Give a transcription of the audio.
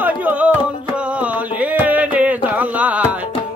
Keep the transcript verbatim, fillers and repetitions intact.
জলে রে জ্বালায়।